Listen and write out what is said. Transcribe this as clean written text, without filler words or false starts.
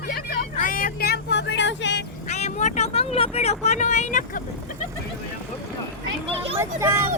અહીંયા એક ટેમ્પો પડ્યો છે, અહીંયા મોટો બંગલો પડ્યો, કોનો હોય ન ખબર. મજા આવે.